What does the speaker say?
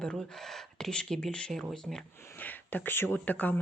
Беру трішки більший розмір. Так що от така.